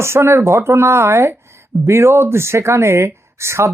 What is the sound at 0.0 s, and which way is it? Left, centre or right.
Speech, right.